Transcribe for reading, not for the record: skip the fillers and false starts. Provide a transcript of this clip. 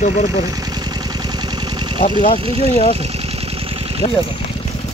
તો બરોબર આપણી વાંસળી જો અહીંયા હશે. જોઈએ તો.